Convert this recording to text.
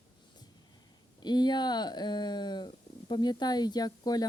І я пам'ятаю, як Коля.